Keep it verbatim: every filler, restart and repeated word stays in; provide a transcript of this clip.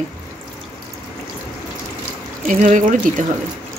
এইভাবে করে দিতে হবে।